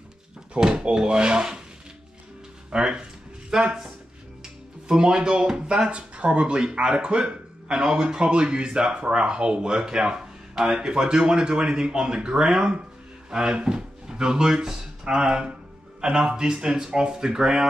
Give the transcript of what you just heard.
Pull all the way up. All right, that's, for my door, that's probably adequate, and I would probably use that for our whole workout. If I do want to do anything on the ground, the loops are enough distance off the ground.